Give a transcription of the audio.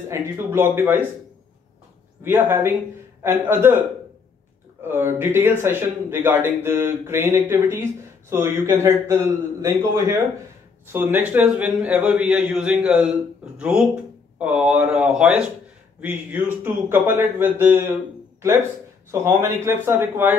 NT2 block device. We are having another detailed session regarding the crane activities, so you can hit the link over here. So next is, whenever we are using a rope or a hoist, we used to couple it with the clips. So how many clips are required?